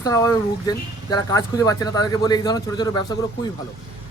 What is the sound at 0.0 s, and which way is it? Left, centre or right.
A man's voice, centre.